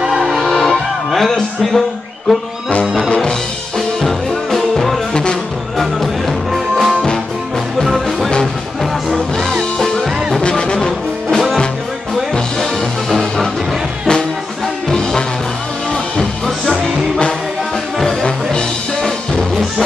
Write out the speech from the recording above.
Me despido con una salud, una veladora, en honor a la muerte. Un número de fuego de la sombra, para el corto pueda que lo encuentre. A mi mente hasta el mismo diablo no se anima a llegarme de frente. Y si